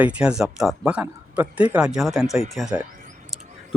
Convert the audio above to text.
इतिहास जपतात. बघा ना, प्रत्येक राज्याला त्यांचा इतिहास आहे.